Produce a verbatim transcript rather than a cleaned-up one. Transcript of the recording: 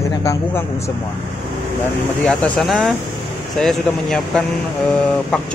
Akhirnya kangkung-kangkung semua. Dan di atas sana saya sudah menyiapkan eh, pakcoy.